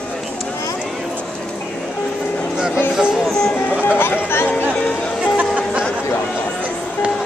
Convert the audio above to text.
Fammi la foto.